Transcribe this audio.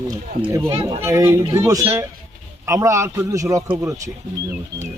এবং এই দিবসে আমরা আরেকটা জিনিস লক্ষ্য করেছি।